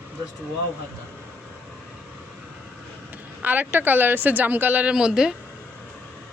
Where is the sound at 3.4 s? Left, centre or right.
Right.